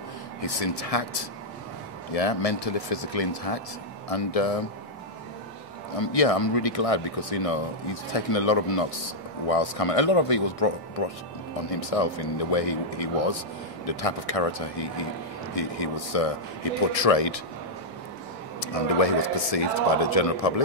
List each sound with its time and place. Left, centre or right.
0.4 s speech: left
5.9 s speech: left
18.6 s speech: left